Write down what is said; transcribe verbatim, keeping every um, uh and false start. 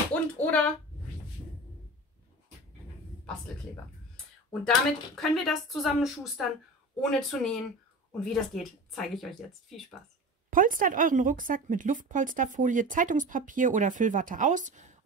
und oder Bastelkleber. Und damit können wir das zusammenschustern, ohne zu nähen. Und wie das geht, zeige ich euch jetzt. Viel Spaß! Polstert euren Rucksack mit Luftpolsterfolie, Zeitungspapier oder Füllwatte aus.